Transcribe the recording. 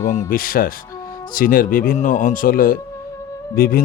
এবং বিশ্বাস চীনের বিভিন্ন অঞ্চলে বিভিন্ন।